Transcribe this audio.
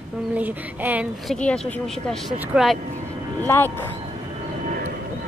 From Malaysia. And thank you guys for watching. Make sure you guys subscribe, like.